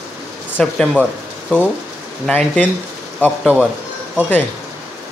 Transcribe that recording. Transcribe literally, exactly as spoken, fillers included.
September to nineteen October, okay.